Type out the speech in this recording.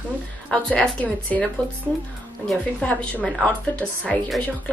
Aber zuerst gehen wir Zähne putzen. Und ja, auf jeden Fall habe ich schon mein Outfit, das zeige ich euch auch gleich.